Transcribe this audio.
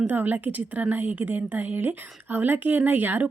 ಅವಲಕ್ಕಿ ಚಿತ್ರಾನ್ನ ಹೇಗಿದೆ ಅಂತ ಹೇಳಿ. ಅವಲಕ್ಕಿಯನ್ನು ಯಾರು.